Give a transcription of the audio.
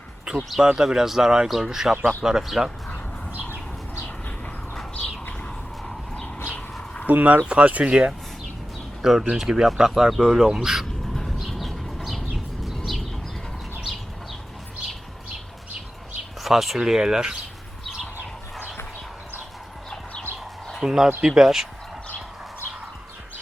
Turplarda biraz zarar görmüş yaprakları falan. Bunlar fasulye. Gördüğünüz gibi yapraklar böyle olmuş. Fasulyeler. Bunlar biber.